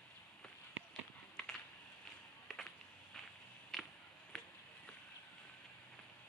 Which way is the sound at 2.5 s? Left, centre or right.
Centre.